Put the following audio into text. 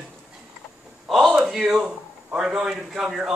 All of you are going to become your own.